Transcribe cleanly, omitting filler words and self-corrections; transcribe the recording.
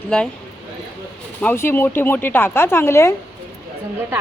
लाय. मावशी, मोठे मोठे टाका चांगले. चांगले.